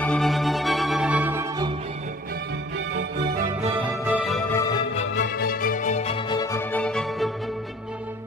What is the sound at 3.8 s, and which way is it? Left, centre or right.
Music, centre.